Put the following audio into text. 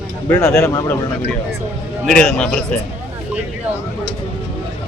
ಬಿಡೋಣ, ಅದೆಲ್ಲ ಮಾಡ್ಬಿಡ, ಬಿಡೋಣ. ವಿಡಿಯೋ ಮೀಡಿಯಾದಾಗ ಬರುತ್ತೆ. ಏನಿದೆ ಅವ್ರದ್ದು.